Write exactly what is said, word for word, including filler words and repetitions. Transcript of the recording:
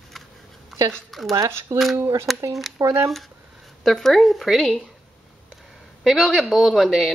I guess lash glue or something for them. They're very pretty. Maybe I'll get bold one day.